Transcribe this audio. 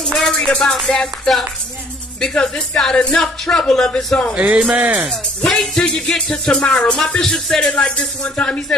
Worry about that stuff because it's got enough trouble of its own. Amen. Wait till you get to tomorrow. My bishop said it like this one time. He said,